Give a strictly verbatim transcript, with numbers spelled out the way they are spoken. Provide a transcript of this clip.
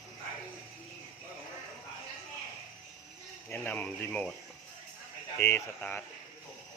แนะนำรีโมท A Start.